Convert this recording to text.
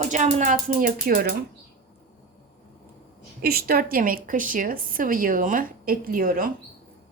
Ocağımın altını yakıyorum. 3-4 yemek kaşığı sıvı yağımı ekliyorum.